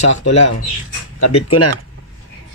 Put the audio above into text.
Sakto lang. Kabit ko na.